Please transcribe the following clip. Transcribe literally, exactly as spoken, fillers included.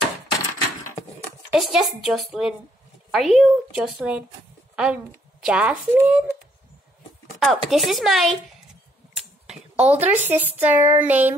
It's just Jocelyn. Are you Jocelyn? I'm Jocelyn? Oh, this is my older sister named